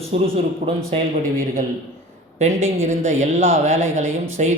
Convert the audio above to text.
சுறுசுறுப்புடன் செயல்படுவீர்கள். Bending இருந்த எல்லா வேலைகளையும் செய்து.